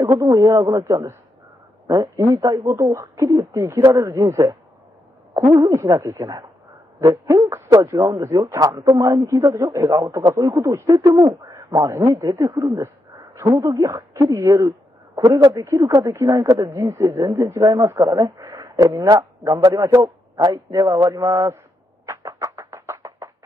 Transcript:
ことも言えなくなっちゃうんです。ね、言いたいことをはっきり言って生きられる人生。こういうふうにしなきゃいけないの。で、偏屈とは違うんですよ。ちゃんと前に聞いたでしょ。笑顔とかそういうことをしてても、稀に出てくるんです。その時はっきり言える。これができるかできないかで人生全然違いますからね。みんな頑張りましょう。はい。では終わります。